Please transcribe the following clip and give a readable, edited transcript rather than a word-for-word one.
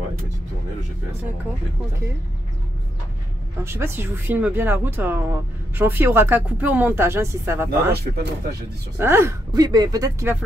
Ouais, il m'a dit de tourner le GPS. D'accord, ok. Alors, je sais pas si je vous filme bien la route. Jean-Phi aura qu'à couper au montage, hein, si ça va pas. Non, non, je fais pas de montage, j'ai dit sur ça. Hein? Oui, mais peut-être qu'il va falloir.